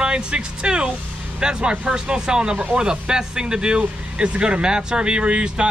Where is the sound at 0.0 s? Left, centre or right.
Right.